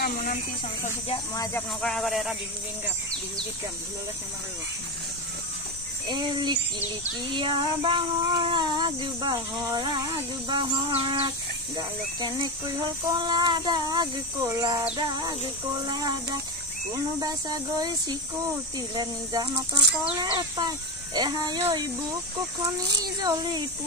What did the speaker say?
মোৰ নাম শ্ৰী চঞ্চল শইকীয়া। মই আজি আপোনালোকৰ আগত এটা বিহু গীত গাম, ভুল হ'লে ক্ষমা কৰিব। এ লিকিলিকীয়া বাঁহৰ আগ, বাঁহৰ আগ, বাঁহৰ আগ, গালত কেনেকৈ হ'ল কলা দাগ, কলা দাগ, কলা দাগ। কোনোবাই চাগৈ চিকুটিলে নিজানত কলে পায়, এহাই ঐ বুকুখনি জ্বলি।